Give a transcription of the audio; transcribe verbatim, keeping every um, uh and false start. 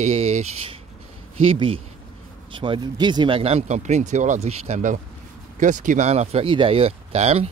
És Hibi. És majd Gizi meg nem tudom, Princi, hol az Istenben van. Közkívánatra ide jöttem.